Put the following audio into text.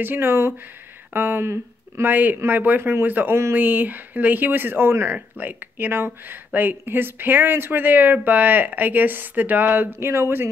You know, my boyfriend was the only, like, he was his owner, like, you know, like his parents were there, but I guess the dog, you know, wasn't